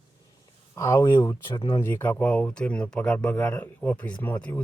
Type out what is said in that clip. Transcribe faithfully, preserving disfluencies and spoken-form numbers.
આવું એવું જ છે. નંજી કાકો આવું તો એમનો પગાર બગાર ઓફિસમાંથી.